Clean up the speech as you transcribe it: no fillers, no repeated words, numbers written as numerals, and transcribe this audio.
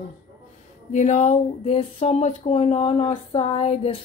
You know, there's so much going on outside. There's